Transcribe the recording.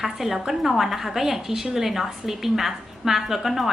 เสร็จแล้วก็นอนนะคะ ก็อย่างที่ชื่อเลยเนาะ sleeping mask mask แล้วก็นอน